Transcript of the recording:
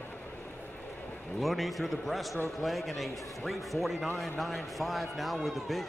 Looney through the breaststroke leg in a 3:49.95 now with the big